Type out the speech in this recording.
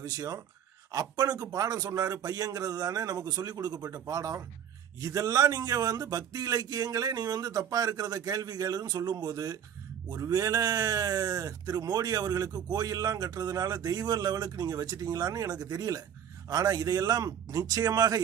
விஷயம். அப்பனுக்கு பாடம் சொன்னாரு பையங்கிறது தானே நமக்கு சொல்லிக் கொடுக்கப்பட்ட பாடம். இதெல்லாம் நீங்க வந்து பக்தி இலக்கியங்களே நீ வந்து தப்பா இருக்கிறத கேள்வி கேளுன்னு சொல்லும்போது, ஒருவேளை திரு மோடி அவர்களுக்கு கோயில்லாம் கட்டுறதுனால தெய்வ லெவலுக்கு நீங்க வச்சிட்டீங்களான்னு எனக்கு தெரியல. ஆனா இதையெல்லாம் நிச்சயமாக